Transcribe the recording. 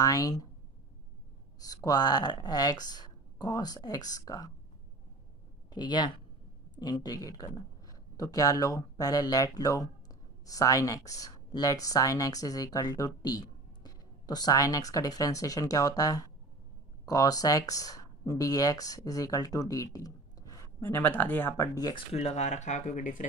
Sine square x cos x का, ठीक है, इंटीग्रेट करना। तो क्या लो, पहले let low sine x, let sine x is equal to t। तो साइन एक्स का डिफ्रेंसिएशन क्या होता है, cos x d x is equal to d t। मैंने बता दिया यहाँ पर डी एक्स क्यों लगा रखा है, क्योंकि डिफरेंस।